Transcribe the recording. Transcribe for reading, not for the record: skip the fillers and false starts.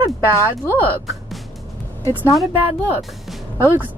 A bad look. It's not a bad look. That looks